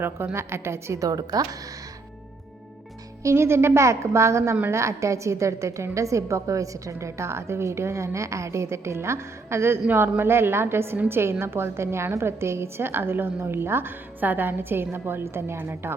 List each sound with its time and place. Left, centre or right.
0.3 s a woman's voice: right
0.9 s a woman's voice: right
3.2 s a woman's voice: right